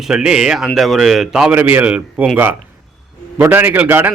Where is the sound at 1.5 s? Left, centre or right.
Right.